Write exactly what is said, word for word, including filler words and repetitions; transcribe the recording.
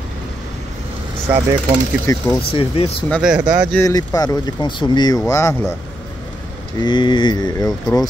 Saber como que ficou o serviço. Na verdade, ele parou de consumir o Arla e eu trouxe.